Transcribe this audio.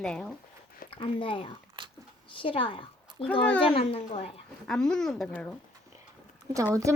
돼요? 안 돼요. 싫어요. 이거 어제 만든 거예요. 안 묻는데 별로. 진짜 어제.